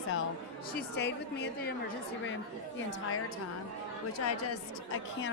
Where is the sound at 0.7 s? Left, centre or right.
Left.